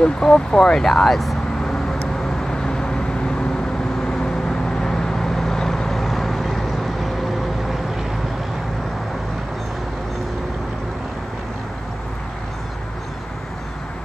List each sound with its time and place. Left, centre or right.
0.0 s speech: centre
2.4 s vehicle: centre